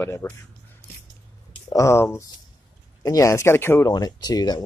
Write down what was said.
Whatever. And yeah, it's got a code on it too, that